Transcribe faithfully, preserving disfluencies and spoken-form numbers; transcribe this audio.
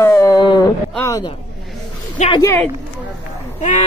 Oh no. Not again!